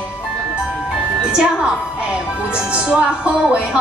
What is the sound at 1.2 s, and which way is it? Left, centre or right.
A woman's voice, centre.